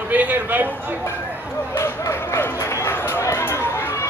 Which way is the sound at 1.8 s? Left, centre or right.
Left.